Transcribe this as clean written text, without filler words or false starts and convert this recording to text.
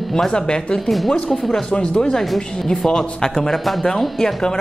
mais aberto. Ele tem duas configurações, dois ajustes de fotos, a câmera padrão e a câmera